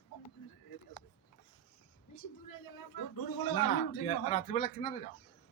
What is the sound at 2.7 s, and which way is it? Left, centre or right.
Speech, left.